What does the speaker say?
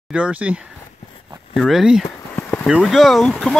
Darcy, you ready? Here we go. Come